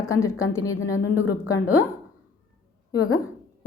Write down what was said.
ಹಾಕೊಂಡು ಇಟ್ಕೊತೀನಿ ಇದನ್ನು ನುಣ್ಣಗೆ ರುಬ್ಕೊಂಡು. ಇವಾಗ.